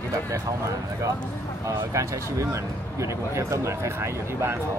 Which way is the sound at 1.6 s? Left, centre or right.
Right.